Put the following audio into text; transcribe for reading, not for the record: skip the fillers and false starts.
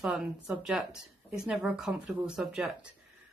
Fun subject. It's never a comfortable subject.